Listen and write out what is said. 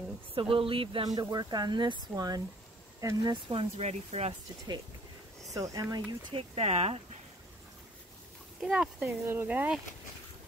So we'll leave them to work on this one, and this one's ready for us to take. So Emma, you take that. Get off there, little guy.